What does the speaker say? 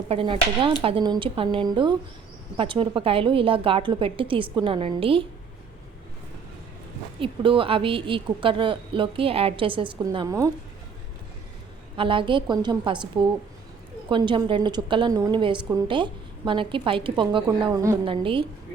సరిపడినట్టుగా 10 నుంచి 12 పచ్చిమిరపకాయలు ఇలా ఘాట్లు పెట్టి తీసుకున్నానండి. ఇప్పుడు అవి ఈ కుక్కర్లోకి యాడ్ చేసేసుకుందాము. అలాగే కొంచెం పసుపు, కొంచెం 2 చుక్కల నూనె వేసుకుంటే మనకి పైకి పొంగకుండా ఉంటుందండి.